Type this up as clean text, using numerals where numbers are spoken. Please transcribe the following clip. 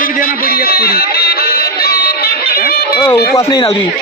उपास नाही ना तुझी.